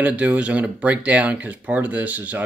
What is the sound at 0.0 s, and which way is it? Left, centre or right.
Speech, right.